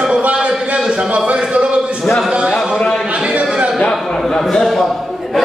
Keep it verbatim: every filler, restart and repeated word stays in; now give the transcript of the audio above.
Που βάλε την αίθουσα, μου αφαίρεσε το λόγο της Μια, μια φορά, Αν είναι δυνατόν. Μια φορά, μια φορά.